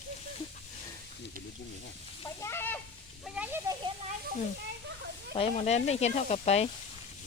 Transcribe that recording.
นี่คือบุ้งเลยนะ ไปหมดแล้วไม่เห็นเท่ากับไป